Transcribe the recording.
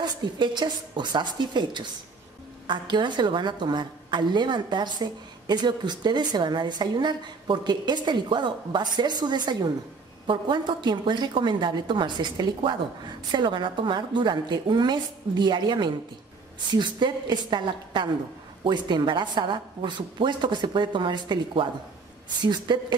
Satisfechas o satisfechos. ¿A qué hora se lo van a tomar? Al levantarse es lo que ustedes se van a desayunar, porque este licuado va a ser su desayuno. ¿Por cuánto tiempo es recomendable tomarse este licuado? Se lo van a tomar durante un mes diariamente. Si usted está lactando o está embarazada, por supuesto que se puede tomar este licuado. Si usted